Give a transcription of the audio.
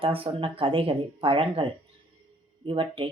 சொன்ன கதைகளில் பழங்கள் இவற்றை.